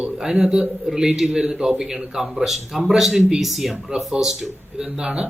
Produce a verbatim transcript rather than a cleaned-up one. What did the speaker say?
അതിനകത്ത് റിലേറ്റ് ചെയ്ത് വരുന്ന ടോപ്പിക്കാണ് compression. Compression in P C M refers to, ഇതെന്താണ്?